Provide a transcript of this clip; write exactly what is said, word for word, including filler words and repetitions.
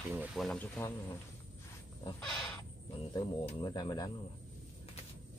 Chuyên nghiệp qua năm xuất tháng luôn. Đó. Mình tới mùa mình mới ra mới đánh luôn.